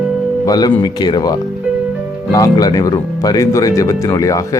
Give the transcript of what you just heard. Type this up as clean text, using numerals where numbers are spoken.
வலம் மிக்க இறைவா, நாங்கள் அனைவரும் பரிந்துரை ஜெபத்தின் வழியாக.